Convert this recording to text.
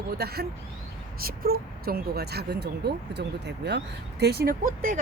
한 10% 정도가 작은 정도, 그 정도 되고요. 대신에 꽃대가